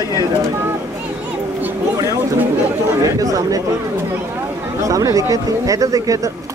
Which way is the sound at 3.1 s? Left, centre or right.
Right.